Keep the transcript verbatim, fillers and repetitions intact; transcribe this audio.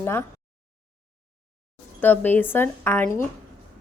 तर बेसन आणि.